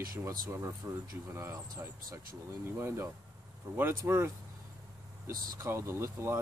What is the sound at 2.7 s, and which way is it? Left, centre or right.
Speech, right.